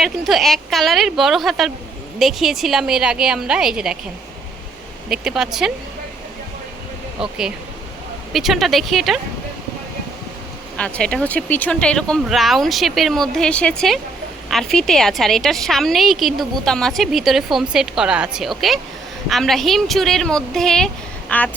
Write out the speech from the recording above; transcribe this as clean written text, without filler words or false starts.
কিন্তু এক কালারের বড় হাতার দেখিয়েছিলাম এর আগে আমরা, এই যে দেখেন, দেখতে পাচ্ছেন? ওকে, পিছনটা দেখি এটা। আচ্ছা, এটা হচ্ছে পিছনটা এরকম রাউন্ড শেপের মধ্যে এসেছে আর ফিতে আছে, আর এটার সামনেই কিন্তু বুতাম আছে, ভিতরে ফোম সেট করা আছে। ওকে, আমরা হিমচুরের মধ্যে।